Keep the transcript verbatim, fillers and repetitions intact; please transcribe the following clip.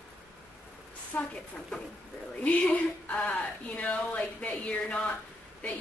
suck at something, really. uh, you know, like that you're not, that